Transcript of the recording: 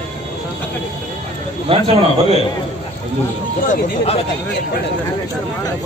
ನಾರಾಯಣ ಬರ್ರಿ.